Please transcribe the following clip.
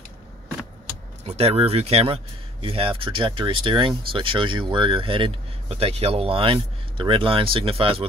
With that rear view camera, you have trajectory steering, so it shows you where you're headed with that yellow line. The red line signifies where